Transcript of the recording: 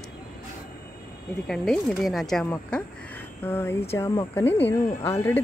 ఇదికండి, ఇదే నా జామ మొక్క. ఈ జామ మొక్కని నేను ఆల్రెడీ